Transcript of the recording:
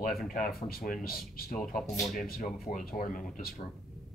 11 conference wins, still a couple more games to go before the tournament with this group.